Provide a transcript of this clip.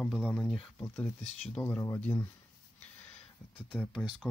Была на них 1500 долларов. Один это поясков.